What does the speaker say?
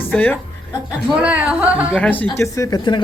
있어요? 몰라요. 이거 할 수 있겠어요? 베트남.